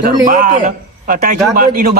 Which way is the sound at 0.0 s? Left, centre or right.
Right.